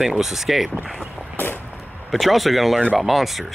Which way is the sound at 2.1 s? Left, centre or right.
Centre.